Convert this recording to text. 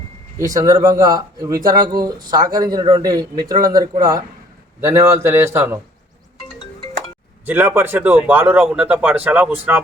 ఈ సందర్భంగా వితరణకు సహకరించినటువంటి మిత్రులందరికీ కూడా ధన్యవాదాలు తెలియజేస్తాను. జిల్లా పరిషత్ బాలుర ఉన్నత పాఠశాల.